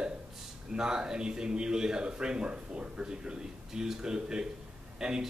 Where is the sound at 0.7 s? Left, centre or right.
Centre.